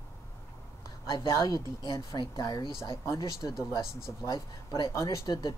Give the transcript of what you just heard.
I valued the Anne Frank diaries. I understood the lessons of life, but I understood the